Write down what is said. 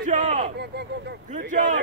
Job. Good job.